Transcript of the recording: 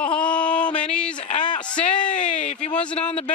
Home, and he's out safe. He wasn't on the